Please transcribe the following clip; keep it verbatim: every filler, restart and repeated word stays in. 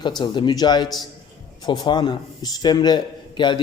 Katıldı. Mücahit, Fofana, Yusuf Emre geldi.